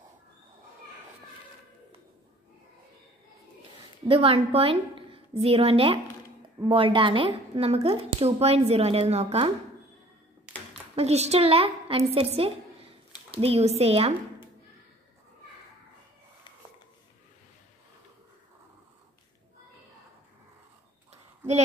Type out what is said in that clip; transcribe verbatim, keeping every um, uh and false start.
ഇത് one point സീറോന്റെ ബോൾഡാണ്. നമുക്ക് two point സീറോന്റെ നോക്കാം. നമുക്കിഷ്ടമുള്ള അനുസരിച്ച് ഇത് യൂസ് ചെയ്യാം. ഇതിൽ.